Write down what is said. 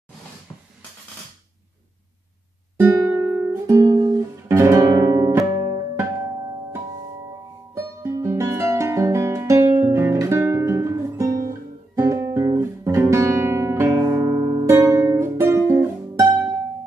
(no speech)